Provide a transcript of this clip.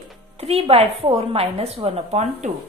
3 by 4 minus 1 upon 2.